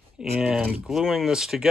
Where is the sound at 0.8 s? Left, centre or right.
Centre.